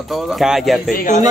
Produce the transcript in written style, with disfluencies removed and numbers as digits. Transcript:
Toda. Cállate.